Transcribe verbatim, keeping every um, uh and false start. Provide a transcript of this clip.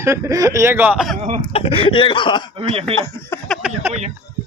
เอียงก่อน เอียงก่อน ไม่ยังไม่ยังไม่ยังไม่ยัง